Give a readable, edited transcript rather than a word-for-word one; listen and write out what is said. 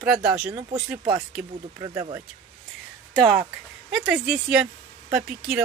Продажи. Ну, после Пасхи буду продавать. Так, это здесь я попикировала.